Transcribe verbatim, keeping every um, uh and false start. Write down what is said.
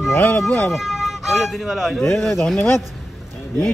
भयो होला बुवा, अब पैसा दिनेवाला होइन। धेरै धेरै धन्यवाद।